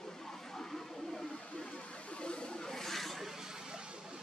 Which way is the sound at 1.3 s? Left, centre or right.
Left.